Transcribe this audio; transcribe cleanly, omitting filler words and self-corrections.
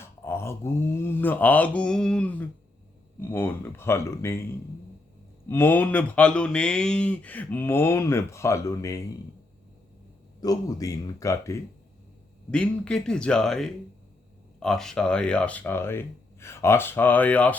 আগুন আগুন, মন ভালো নেই, মন ভালো নেই, মন ভালো নেই। তবু দিন কাটে, দিন কেটে যায়, আশায় আশায়, আশায়।